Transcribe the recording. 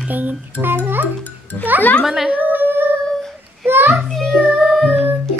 Gimana? Love you.